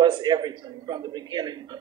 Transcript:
Us everything from the beginning.